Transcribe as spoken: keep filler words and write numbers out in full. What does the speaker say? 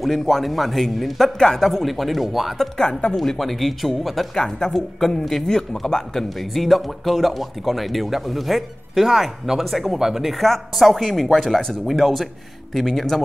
Liên quan đến màn hình, đến tất cả những tác vụ liên quan đến đồ họa, tất cả những tác vụ liên quan đến ghi chú và tất cả những tác vụ cần cái việc mà các bạn cần phải di động, cơ động thì con này đều đáp ứng được hết. Thứ hai, nó vẫn sẽ có một vài vấn đề khác. Sau khi mình quay trở lại sử dụng Windows ấy, thì mình nhận ra một.